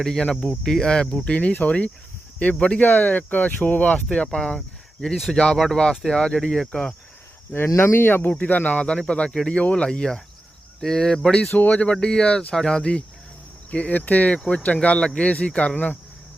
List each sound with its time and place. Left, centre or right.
0.0 s speech: centre
1.1 s speech: left
2.8 s speech: left; by 6.9 s centre
7.5 s speech: left
8.3 s speech: left; by 11.3 s centre
11.5 s speech: left
11.8 s speech: centre
13.7 s speech: left
15.7 s speech: left